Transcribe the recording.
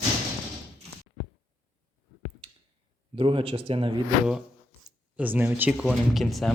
Друга частина відео з неочікуваним кінцем.